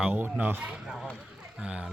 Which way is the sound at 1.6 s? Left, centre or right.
Centre.